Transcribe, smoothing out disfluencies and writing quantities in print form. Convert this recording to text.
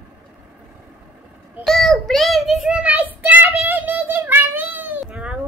Look, Brain, this is my strawberry made it by me. Now I will